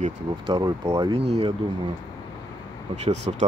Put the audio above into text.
Где-то во второй половине, я думаю. Вообще со второй.